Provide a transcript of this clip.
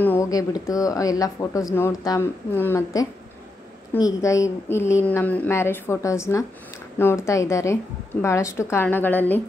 ಹೋಗೇ ಬಿಡ್ತು ಎಲ್ಲ ಫೋಟೋಸ್ ನೋಡ್ತಾ. ಮತ್ತು ಈಗ ಇಲ್ಲಿ ನಮ್ಮ ಮ್ಯಾರೇಜ್ ಫೋಟೋಸ್ನ ನೋಡ್ತಾ ಇದ್ದಾರೆ ಭಾಳಷ್ಟು ಕಾರಣಗಳಲ್ಲಿ.